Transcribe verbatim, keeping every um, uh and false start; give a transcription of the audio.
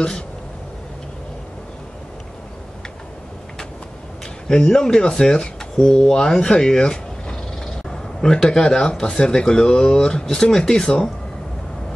El nombre va a ser Juan Javier. Nuestra cara va a ser de color... Yo soy mestizo.